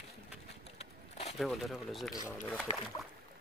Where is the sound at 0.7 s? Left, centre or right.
Left.